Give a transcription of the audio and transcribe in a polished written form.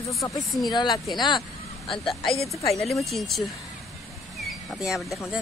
सबै सिमिलर लाग्थ्यो होइन, अन्त अहिले चाहिँ फाइनली म चिन्छु। अब यहाँबाट देखाउँछ।